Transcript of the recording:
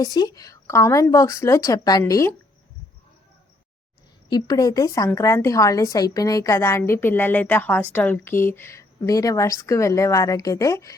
Comment బాక్స్లో చెప్పండి. ఇప్పుడైతే సంక్రాంతి హాలిడేస్ అయిపోయినాయి కదా అండి. పిల్లలైతే హాస్టల్కి వేరే వర్క్స్కి వెళ్ళే వారికైతే.